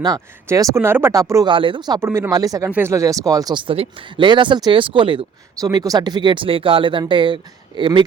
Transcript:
చేసుకున్నారు but approve కాలేదు. So అప్పుడు మీరు మళ్ళీ సెకండ్ ఫేజ్లో చేసుకోవాల్సి వస్తుంది. లేదా అసలు చేసుకోలేదు, సో మీకు సర్టిఫికేట్స్ లేక లేదంటే మీకు.